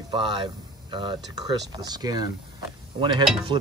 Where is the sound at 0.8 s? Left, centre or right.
Centre.